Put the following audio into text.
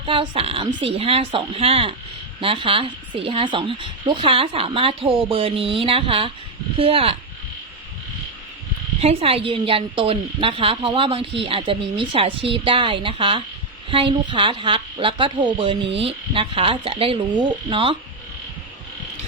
934525 นะคะ 4525 ลูกค้าสามารถโทรเบอร์นี้นะคะ เพื่อ ให้ทรายยืนยันตนนะคะ เพราะว่าบางทีอาจจะมีมิจฉาชีพได้นะคะ ให้ลูกค้าทักแล้วก็โทรเบอร์นี้นะคะ จะได้รู้เนาะ